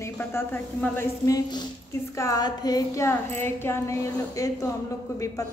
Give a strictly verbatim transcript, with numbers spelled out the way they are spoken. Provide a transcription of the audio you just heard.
नहीं पता था कि मतलब इसमें किसका हाथ है, क्या है क्या नहीं, ये तो हम लोग को भी पता।